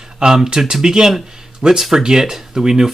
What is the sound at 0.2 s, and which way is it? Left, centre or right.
Speech, centre.